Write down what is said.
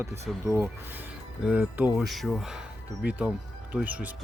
До того, що тобі там хтось щось.